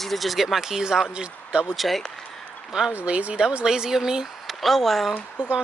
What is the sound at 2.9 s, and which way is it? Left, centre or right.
Speech, right.